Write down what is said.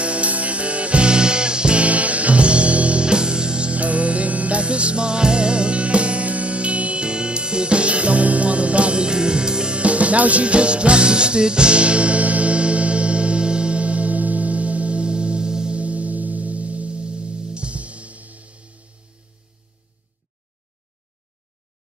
She's holding back a smile because she don't want to bother you. And now she just drops a stitch.